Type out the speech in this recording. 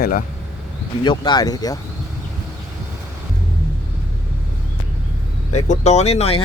เหรอ มันยกได้ดิเดี๋ยว แต่ขุดต่อนิดหน่อยฮะ